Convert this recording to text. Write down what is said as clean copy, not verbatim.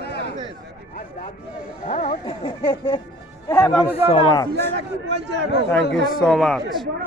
Thank you so much, thank you so much.